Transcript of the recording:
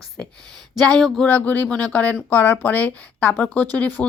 যাই হোক, ঘোরাঘুরি মনে করেন করার পরে তারপর কচুরি ফুল।